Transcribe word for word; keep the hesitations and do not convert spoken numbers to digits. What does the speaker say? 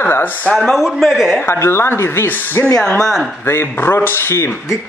Brothers Kare ma utmege had learned this, giniang man, they brought him.